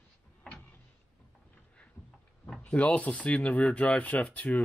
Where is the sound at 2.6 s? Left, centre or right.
Left.